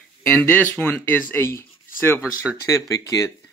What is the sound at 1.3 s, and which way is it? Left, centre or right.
Speech, left.